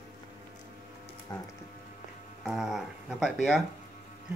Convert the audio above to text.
Nampak ya?